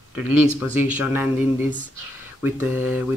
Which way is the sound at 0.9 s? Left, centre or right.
Centre.